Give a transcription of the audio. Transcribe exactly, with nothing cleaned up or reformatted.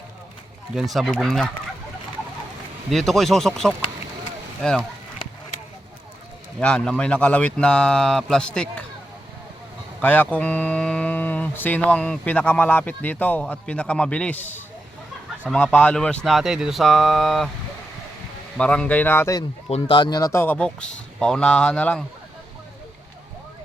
Diyan sa bubong niya. Dito ko isusuksok. Ayan o. Yan, na may nakalawit na plastic. Kaya kung sino ang pinakamalapit dito at pinakamabilis sa mga followers natin dito sa barangay natin, puntahan nyo na to, kabox. Paunahan na lang.